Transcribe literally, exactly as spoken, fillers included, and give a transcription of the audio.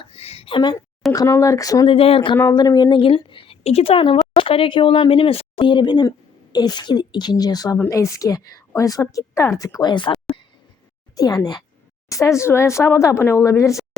Hemen kanallar kısmında diğer kanallarım yerine gelin. İki tane var. Karaoke olan benim hesabım. Diğeri benim eski ikinci hesabım. Eski. O hesap gitti artık. O hesap gitti yani. İsterseniz o hesaba da abone olabilirsiniz.